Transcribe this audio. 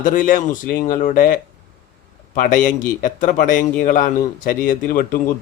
ബദറിലെ മുസ്ലിങ്ങളുടെ പടയങ്കി, എത്ര പടയങ്കികളാണ് ശരീരത്തിൽ വെട്ടും?